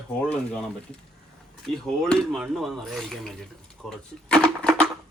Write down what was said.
ഹോളിൽ നിങ്ങൾക്ക് കാണാൻ പറ്റും. ഈ ഹോളിൽ മണ്ണ് വന്ന് നിറയാതിരിക്കാൻ വേണ്ടിയിട്ട് കുറച്ച്.